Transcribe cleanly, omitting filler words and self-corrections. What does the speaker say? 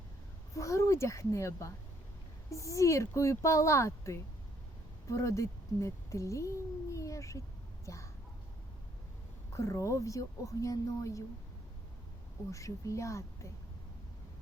В грудях неба зіркою палати, породить нетління життя, кров'ю огняною оживляти.